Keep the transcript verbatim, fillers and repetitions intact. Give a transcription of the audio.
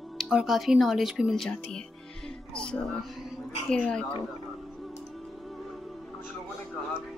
और काफ़ी नॉलेज भी मिल जाती है। So here I go. कुछ लोगों ने कहा।